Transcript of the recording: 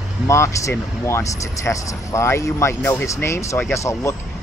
Moxon wants to testify. You might know his name, so I guess I'll look.